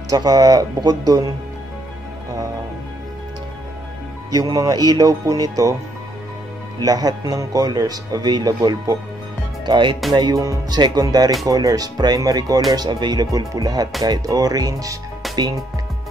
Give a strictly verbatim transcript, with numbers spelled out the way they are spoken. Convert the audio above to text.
Tsaka bukod dun, uh, yung mga ilaw po nito, lahat ng colors available po. Kahit na yung secondary colors, primary colors, available po lahat. Kahit orange, pink,